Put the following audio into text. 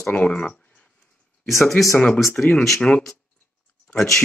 Установлена. И, соответственно, быстрее начнет очищать.